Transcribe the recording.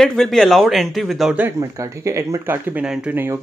Will be allowed entry without the admit card, ठीक है, admit card के बिना एंट्री नहीं होगी।